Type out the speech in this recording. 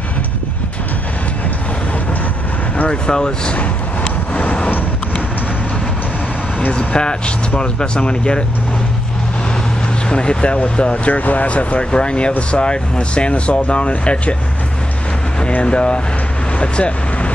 Alright, fellas. Here's the patch. It's about as best I'm going to get it. Just going to hit that with Duraglas after I grind the other side. I'm going to sand this all down and etch it. And that's it.